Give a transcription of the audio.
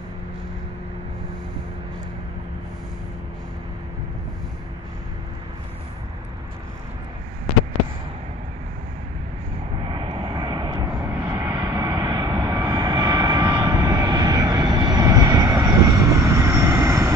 (no speech)